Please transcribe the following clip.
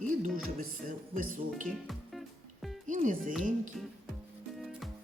І дуже високі, і низенькі.